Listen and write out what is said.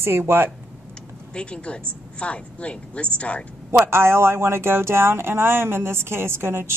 See what baking goods, 5, link, list start. What aisle I want to go down, and I am in this case going to